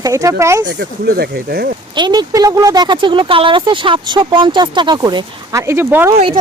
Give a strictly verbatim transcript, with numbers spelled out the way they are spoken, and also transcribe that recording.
এটা প্রাইস একটা খুলে দেখা এটা, হ্যাঁ। এই নেক পিলো গুলো দেখাচ্ছে, এগুলো কালার আছে সাতশো পঞ্চাশ টাকা করে। আর এই যে বড় এটা।